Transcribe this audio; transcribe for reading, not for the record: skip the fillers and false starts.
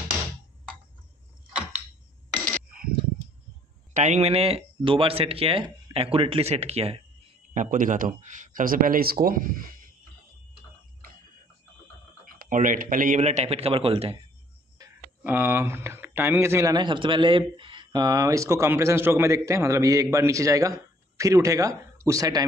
Timing मैंने दो बार set किया है, एक्यूरेटली सेट किया है। मैं आपको दिखाता हूँ। सबसे पहले इसको ऑलराइट, पहले ये वाला टैपेट कवर खोलते हैं। टाइमिंग कैसे मिलाना है, सबसे पहले इसको कंप्रेशन स्ट्रोक में देखते हैं, मतलब ये एक बार नीचे जाएगा फिर उठेगा, उस साइड टाइमिंग।